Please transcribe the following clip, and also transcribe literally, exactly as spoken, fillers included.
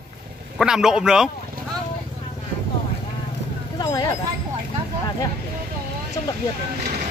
Có nằm độm được không? Cái dòng này hả? À thế à? Trông đặc biệt.